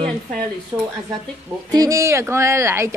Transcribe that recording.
And fairly so Asiatic 4 Tini là con lại.